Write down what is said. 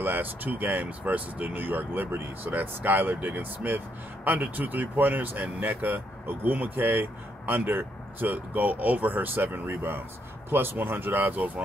Last two games versus the New York Liberty. So that's Skylar Diggins-Smith under 2 3-pointers and Nneka Ogwumike under to go over her 7 rebounds. Plus 100 odds over.